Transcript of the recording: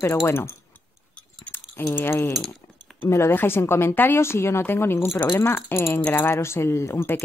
Pero bueno, me lo dejáis en comentarios y yo no tengo ningún problema en grabaros un pequeño.